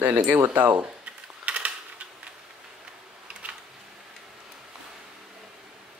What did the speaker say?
Đây là cái của tàu.